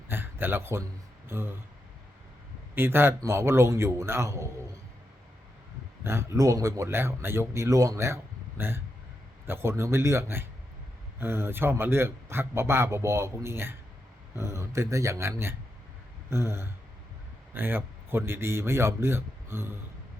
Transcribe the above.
นะแต่ละคน เออ นี่ถ้าหมอวรงค์อยู่นะโอ้โห นะล่วงไปหมดแล้ว นายกนี่ล่วงแล้วนะ แต่คนก็ไม่เลือกไง เออชอบมาเลือกพรรคบ้าๆบอๆพวกนี้ไง เออมันเป็นได้อย่างนั้นไง เออ นะครับ คนดีๆไม่ยอมเลือก เออ